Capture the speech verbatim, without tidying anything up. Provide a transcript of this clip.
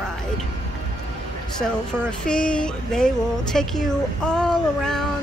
Ride. So for a fee, they will take you all around.